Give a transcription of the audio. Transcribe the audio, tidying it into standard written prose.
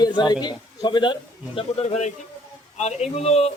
Variety, সবেদার supporter variety. আর এগুলো